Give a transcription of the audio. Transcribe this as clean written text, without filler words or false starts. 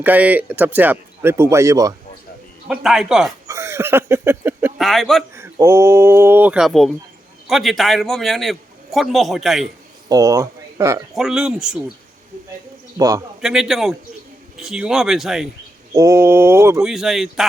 ไก่แซ่บๆได้ปลูกไว้อยู่บ่ มันตายตัว ตายเบิด โอ้ครับผม ก็จะตายหรือว่ามันยังนี่คนบ่เข้าใจ อ๋อฮะ คนลืมสูตร บ่ จังนี้จังเอาขี้ง้อไปใส่ โอ้ ปุ๋ยใส่ตา